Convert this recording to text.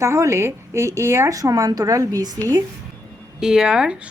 তাহলে এই এআর সমান্তরাল বিসি, এআর।